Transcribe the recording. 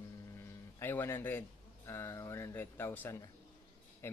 Ay 100,000.